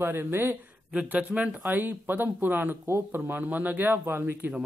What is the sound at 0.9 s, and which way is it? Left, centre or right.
Speech, centre.